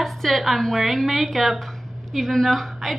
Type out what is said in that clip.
That's it, I'm wearing makeup, even though I